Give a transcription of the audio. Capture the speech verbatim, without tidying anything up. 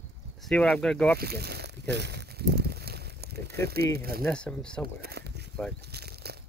See what I'm gonna go up against, because there could be a nest of them somewhere, but.